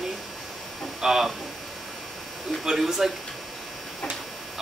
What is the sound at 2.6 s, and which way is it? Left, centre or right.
Speech, centre.